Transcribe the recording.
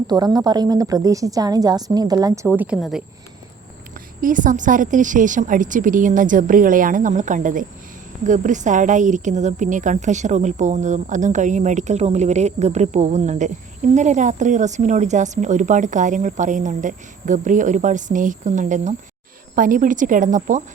തുറന്നു പറയുമെന്ന് പ്രതീക്ഷിച്ചാണ് ജാസ്മിൻ ഇതെല്ലാം ചോദിക്കുന്നത്. ഈ സംസാരത്തിന് ശേഷം അടിച്ചു പിരിയുന്ന ജബ്രികളെയാണ് നമ്മൾ കണ്ടത്. ഗബ്രി സാഡായി ഇരിക്കുന്നതും പിന്നെ കൺഫെഷൻ റൂമിൽ പോകുന്നതും അതും കഴിഞ്ഞ് മെഡിക്കൽ റൂമിൽ വരെ ഗബ്രി പോകുന്നുണ്ട്. ഇന്നലെ രാത്രി റസ്മിനോട് ജാസ്മിൻ ഒരുപാട് കാര്യങ്ങൾ പറയുന്നുണ്ട്. ഗബ്രിയെ ഒരുപാട് സ്നേഹിക്കുന്നുണ്ടെന്നും പനി പിടിച്ച് കിടന്നപ്പോൾ.